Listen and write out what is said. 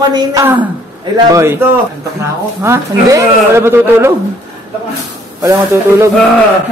Kanina. Ah, I love Boy. you to. Antok na ako. Ha? Hindi. Wala matutulog. Wala matutulog.